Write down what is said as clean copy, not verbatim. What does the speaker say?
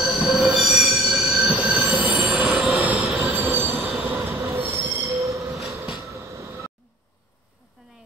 (no speech)